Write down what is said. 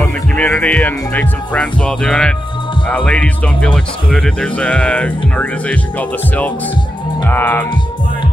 In the community and make some friends while doing it. Ladies don't feel excluded. There's an organization called the Silks.